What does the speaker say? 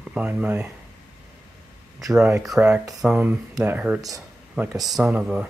Mind my dry, cracked thumb. That hurts like a son of a.